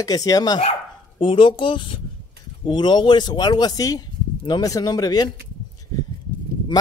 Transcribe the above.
Que se llama Urocos, Urowers o algo así. No me sé el nombre bien.